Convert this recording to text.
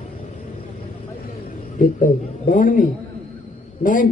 कितना हो गया? 92 9।